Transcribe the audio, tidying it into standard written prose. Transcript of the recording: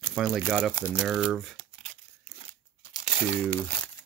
Finally got up the nerve to